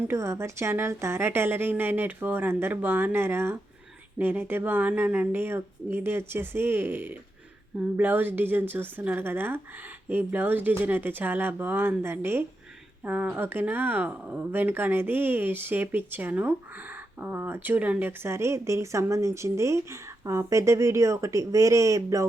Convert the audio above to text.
To our channel Tara tailoring 984. అందరూ బాగున్నారా? నేనైతే బాగున్నానండి. ఇది వచ్చేసి బ్లౌజ్ డిజైన్ చూస్తున్నారు కదా, ఈ బ్లౌజ్ డిజైన్ అయితే చాలా బాగుందండి. ఓకేనా, వెనుక అనేది షేప్ ఇచ్చాను, చూడండి ఒకసారి. దీనికి సంబంధించింది పెద్ద వీడియో ఒకటి వేరే బ్లౌజ్.